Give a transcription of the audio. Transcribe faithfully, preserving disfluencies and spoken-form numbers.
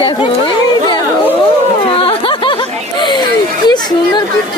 দেখো, এই দেখো, কি সুন্দর, কি।